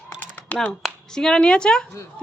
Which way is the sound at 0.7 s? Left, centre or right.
Centre.